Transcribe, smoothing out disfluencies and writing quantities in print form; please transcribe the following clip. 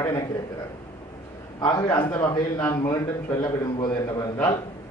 எனக்கு இருக்கிறது. ஆகவே அந்த வகையில் நான் மீண்டும் சொல்ல விரும்புவது என்னவென்றால்,